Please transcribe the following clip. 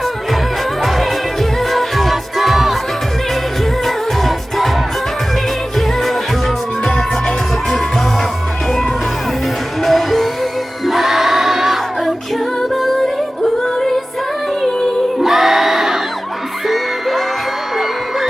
Only you, only you, only you. 엉켜버린 우리 사이. 꿈속에.